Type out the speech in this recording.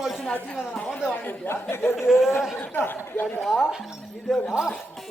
வச்சு நான் அடிச்சுங்க, அவன் தான் வாங்கிட்டியா? எது? ஏண்டா இதேவா?